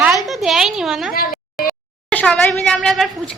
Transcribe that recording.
ঝাল তো দেয়নি মানা। সবাই মিলে আমরা এবার ফুচকা।